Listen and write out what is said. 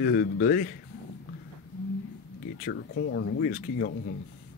Good, buddy. Get your corn whiskey on.